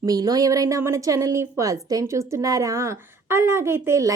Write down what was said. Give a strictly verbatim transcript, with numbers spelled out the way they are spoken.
మీలో ఎవరైనా మన ఛానల్ని ఫస్ట్ టైం చూస్తున్నారా? అలాగైతే.